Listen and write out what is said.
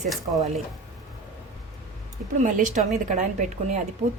చేసుకోవాలి. ఇప్పుడు మళ్ళీ స్టవ్ మీద కడాయిని పెట్టుకుని అది పూర్తి.